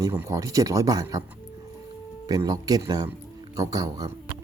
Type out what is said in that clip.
นี้ผมขอที่ 700 บาทครับ เป็นล็อกเก็ตนะครับ เก่าๆครับ